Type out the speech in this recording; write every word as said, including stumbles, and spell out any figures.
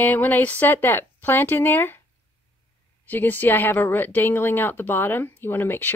And when I set that plant in there, as you can see, I have a root dangling out the bottom. You want to make sure